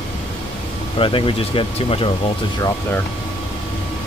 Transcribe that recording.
But I think we just get too much of a voltage drop there.